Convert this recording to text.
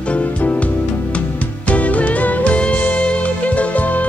And when I wake in the